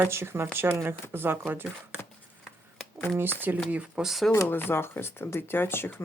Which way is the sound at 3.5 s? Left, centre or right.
Right.